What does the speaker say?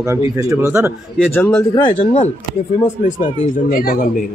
T festival होता है ना, ये जंगल दिख रहा है, जंगल, ये फेमस प्लेस में आते हैं, जंगल बगल में।